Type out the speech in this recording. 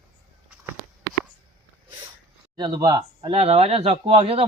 ચાલો બા, એટલે રવાજન સક્કુ વાગશે તો.